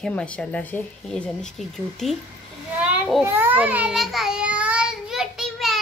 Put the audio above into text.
माशाल्लाह से ये जनिश की जूती।